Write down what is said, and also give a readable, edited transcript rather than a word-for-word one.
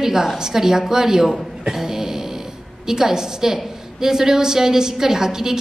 人がしっかり役割を理解して、でそれを試合でしっかり発揮でき